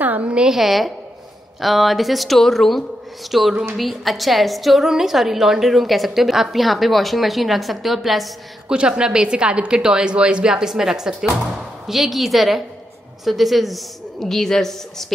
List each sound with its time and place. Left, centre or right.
0.0 s a sound: right
0.5 s a woman's voice: centre
8.6 s a woman's voice: centre